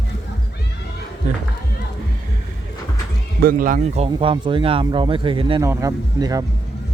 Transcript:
เบื้องหลังของความสวยงามเราไม่เคยเห็นแน่นอนครับนี่ครับ